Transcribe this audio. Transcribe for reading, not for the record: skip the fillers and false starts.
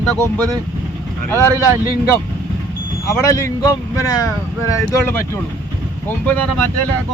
എന്താ കൊമ്പ് അതറിയില്ല. ലിംഗം. അവിടെ ലിംഗം പിന്നെ പിന്നെ ഇതുള്ളൂ പറ്റുള്ളൂ. കൊമ്പ് എന്ന് പറഞ്ഞാൽ മറ്റേ.